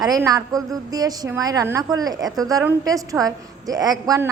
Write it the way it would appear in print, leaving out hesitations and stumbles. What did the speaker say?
আর এই নারকেল দুধ দিয়ে সেমাই রান্না করলে এত দারুণ টেস্ট হয় যে একবার।